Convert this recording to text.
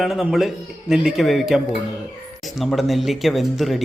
നമ്മൾ നെല്ലിക്ക വേവിക്കാൻ പോകുന്നത്. നമ്മുടെ നെല്ലിക്ക വെന്ത് റെഡി.